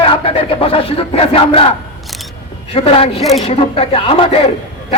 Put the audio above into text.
আপনাদেরকে বসার সুযোগ দিয়েছি আমরা। সুতরাং সেই সুযোগটাকে আমাদের।